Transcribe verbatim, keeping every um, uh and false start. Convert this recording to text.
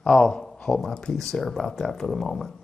I'll hold my peace there about that for the moment.